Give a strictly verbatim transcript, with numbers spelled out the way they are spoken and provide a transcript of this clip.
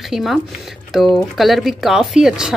खीमा। तो कलर भी काफ़ी अच्छा।